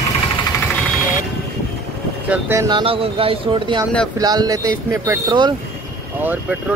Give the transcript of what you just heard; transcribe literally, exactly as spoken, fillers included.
चलते हैं, नाना को गाड़ी छोड़ दिया हमने। अब फिलहाल लेते हैं इसमें पेट्रोल, और पेट्रोल।